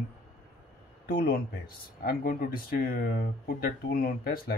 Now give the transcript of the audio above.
Two lone pairs. I'm going to put the two lone pairs like.